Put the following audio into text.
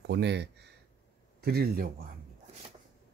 보내드리려고 합니다.